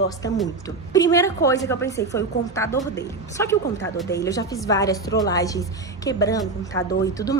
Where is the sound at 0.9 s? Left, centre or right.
Centre.